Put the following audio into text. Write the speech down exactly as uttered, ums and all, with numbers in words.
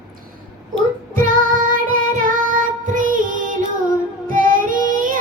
ഉത്രാടരാത്രിയിലുത്തരിയ.